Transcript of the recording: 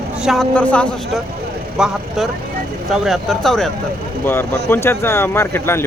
7666727474. बरं बरं कोणत्याच मार्केटला आणली?